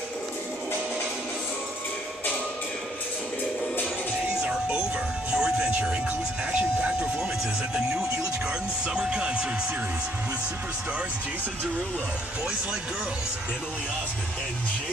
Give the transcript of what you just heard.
Days are over. Your adventure includes action-packed performances at the new Elitch Gardens Summer Concert Series with superstars Jason Derulo, Boys Like Girls, Emily Osment, and Jay.